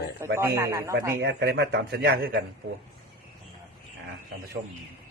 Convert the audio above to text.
ไป บัดนี้ ก่อนหน้านั้นเนาะ บัดนี้แอดก็เลยมาตามสัญญาคือกันปู ท่านผู้ชม